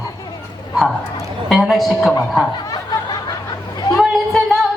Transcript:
हा, ह्यांना एक शिक्का मार. हा. मुळीच नाव.